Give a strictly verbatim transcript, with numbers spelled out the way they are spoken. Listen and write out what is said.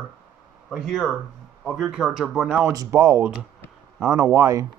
Right here of your character, but now it's bald. I don't know why.